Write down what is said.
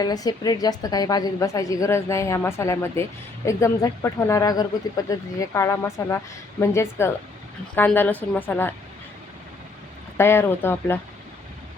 Separate जास्त काही भाजीत बसायची गरज नाही. ह्या मसाल्यामध्ये एकदम झटपट होणारा घरगुती पद्धतीचे काळा मसाला म्हणजेच कांदा लसूण मसाला तयार होतो आपला.